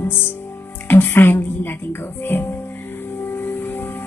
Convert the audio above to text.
And finally letting go of him.